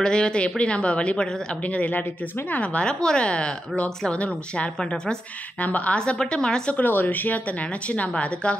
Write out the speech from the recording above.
குலதெய்வத்தை எப்படி நம்ம வழிபடுறது அப்படிங்கிற எல்லா டீட்டெயில்ஸுமே நான் வரப்போகிற வ்ளாக்ஸில் வந்து உங்களுக்கு ஷேர் பண்ணுறேன் ஃப்ரெண்ட்ஸ். நம்ம ஆசைப்பட்டு மனசுக்குள்ளே ஒரு விஷயத்தை நினச்சி நம்ம அதுக்காக.